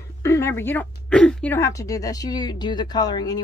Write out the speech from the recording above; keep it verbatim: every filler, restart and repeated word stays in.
Remember, you don't you don't have to do this. You do the coloring anyway.